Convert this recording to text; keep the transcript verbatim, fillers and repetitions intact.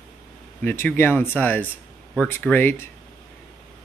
In a two gallon size. Works great.